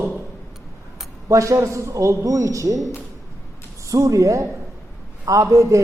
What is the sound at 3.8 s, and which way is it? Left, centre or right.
A man's voice, right.